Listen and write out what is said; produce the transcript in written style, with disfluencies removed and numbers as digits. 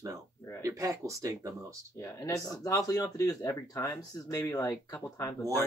Smell. Right. Your pack will stink the most. Yeah, and that's obviously you don't have to do this every time. This is maybe like a couple times.